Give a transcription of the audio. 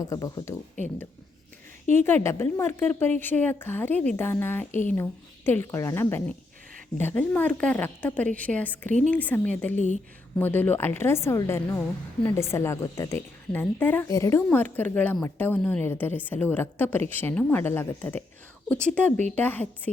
ಆಗಬಹುದು ಎಂದು. ಈಗ ಡಬಲ್ ಮಾರ್ಕರ್ ಪರೀಕ್ಷೆಯ ಕಾರ್ಯವಿಧಾನ ಏನು ತಿಳ್ಕೊಳ್ಳೋಣ ಬನ್ನಿ. ಡಬಲ್ ಮಾರ್ಕರ್ ರಕ್ತ ಪರೀಕ್ಷೆಯ ಸ್ಕ್ರೀನಿಂಗ್ ಸಮಯದಲ್ಲಿ ಮೊದಲು ಅಲ್ಟ್ರಾಸೌಂಡನ್ನು ನಡೆಸಲಾಗುತ್ತದೆ. ನಂತರ ಎರಡೂ ಮಾರ್ಕರ್ಗಳ ಮಟ್ಟವನ್ನು ನಿರ್ಧರಿಸಲು ರಕ್ತ ಪರೀಕ್ಷೆಯನ್ನು ಮಾಡಲಾಗುತ್ತದೆ. ಉಚಿತ ಬೀಟಾ HC.